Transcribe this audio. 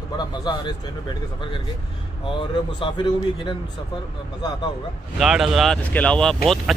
तो बड़ा मज़ा आ रहा है इस ट्रेन में बैठ के सफ़र करके, और मुसाफिरों को भी यकीनन सफ़र मज़ा आता होगा। गार्ड हजरात इसके अलावा बहुत।